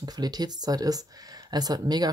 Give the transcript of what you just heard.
Qualitätszeit ist. Es hat mega